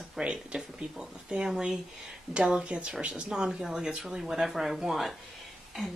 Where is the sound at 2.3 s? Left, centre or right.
Centre.